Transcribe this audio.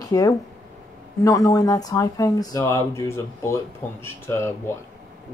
You, not knowing their typings. No, I would use a bullet punch to what?